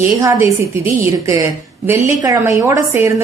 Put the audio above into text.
ஏகாதசி திதி இருக்கு. வெள்ளிக்கிழமையோட சேர்ந்து.